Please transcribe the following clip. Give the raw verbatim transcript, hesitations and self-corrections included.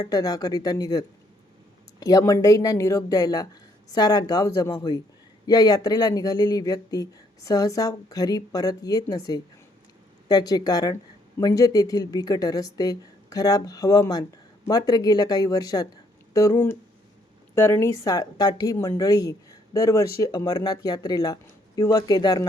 पर्यटनाकरिता निघत. या मंडळींना निरोप द्यायला सारा गाव जमा होई. या यात्रेला निघालेली व्यक्ती सहसा घरी परत येत नसे. त्याचे कारण म्हणजे तेथील बिकट रस्ते, खराब हवामान. मात्र गेल्या काही वर्षात तरुण तरणी सा ताठी मंडळीही दरवर्षी अमरनाथ यात्रेला किंवा केदारनाथ.